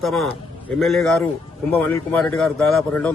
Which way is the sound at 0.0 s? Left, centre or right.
Centre.